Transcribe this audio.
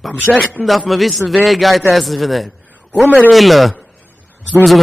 ביים שעכטן דארף מען וויסן ווער גייט עסן פון דעם. אמר עולא, ס'דא וואס זאגן.